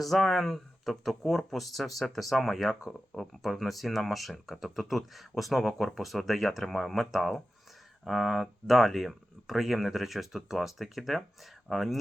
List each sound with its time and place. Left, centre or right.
0.0 s speech: centre